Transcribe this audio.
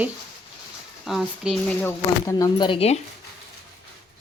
Screen ಮೇಲೆ ಹೋಗುವಂಥ ನಂಬರ್ಗೆ.